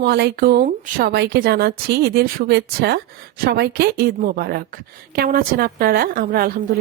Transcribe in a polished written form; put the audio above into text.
আলাইকুম, সবাইকে জানাচ্ছি ঈদের শুভেচ্ছা, সবাইকে ঈদ মোবারক। কেমন আছেন আপনারা? আমরা আলহামদুলিল্লাহ।